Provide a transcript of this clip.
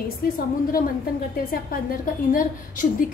इसलिए समुद्र मंथन करते हुए आपका अंदर का इनर शुद्धि।